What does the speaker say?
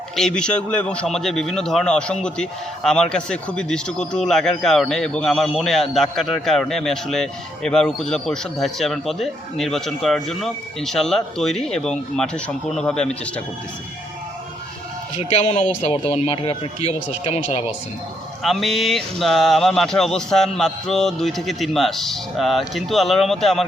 এই বিষয়গুলো এবং সমাজের বিভিন্ন ধরনের অসঙ্গতি আমার কাছে খুবই দৃষ্টকটু লাগার কারণে এবং আমার মনে দাগ কাটার কারণে আমি আসলে এবার উপজেলা পরিষদ ভাইস চেয়ারম্যান পদে নির্বাচন করার জন্য ইনশাল্লাহ তৈরি এবং মাঠে সম্পূর্ণভাবে আমি চেষ্টা করতেছি। আসলে কেমন অবস্থা বর্তমান মাঠের, আপনার কি অবস্থা, কেমন সাড়া পাচ্ছেন? আমি আমার মাঠের অবস্থান মাত্র 2 থেকে 3 মাস, কিন্তু আল্লাহর রহমতে আমার